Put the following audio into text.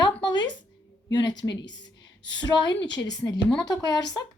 Yapmalıyız? Yönetmeliyiz. Sürahinin içerisine limonata koyarsak